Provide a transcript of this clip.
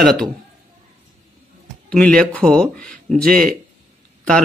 ধাতু। তুমি লেখো যে তার।